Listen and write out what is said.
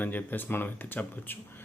అని చెప్పేసి మనం అయితే చెప్పొచ్చు.